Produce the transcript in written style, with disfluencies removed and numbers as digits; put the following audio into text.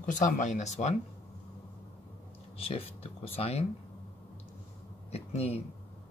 Cosine minus 1 shift cosine 2.